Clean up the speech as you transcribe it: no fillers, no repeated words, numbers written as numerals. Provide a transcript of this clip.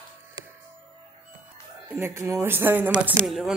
En el que no está viendo Maximiliano.